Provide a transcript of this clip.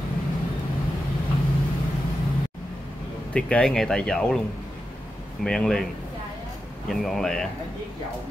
Thiết kế ngay tại chỗ luôn, mì ăn liền, nhanh gọn lẹ.